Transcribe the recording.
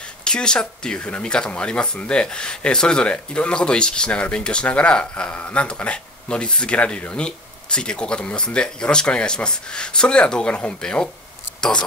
急車っていう風な見方もありますんで、それぞれいろんなことを意識しながら勉強しながら、なんとかね、乗り続けられるようについていこうかと思いますんで、よろしくお願いします。それでは動画の本編をどうぞ。